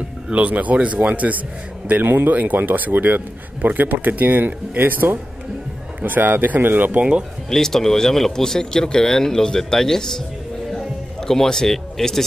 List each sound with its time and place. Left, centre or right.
0.3 s speech: right
1.9 s speech: right
7.0 s speech: right
7.4 s speech: centre
11.2 s speech: centre